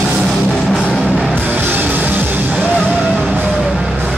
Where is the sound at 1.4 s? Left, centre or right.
Right.